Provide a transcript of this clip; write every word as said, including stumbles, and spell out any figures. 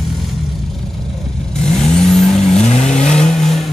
(no speech)